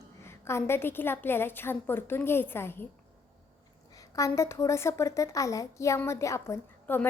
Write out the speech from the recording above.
कांदा देखील आपल्याला छान परतून घ्यायचा आहे. कांदा थोडासा परतत आला की यामध्ये आपण टोमॅटो.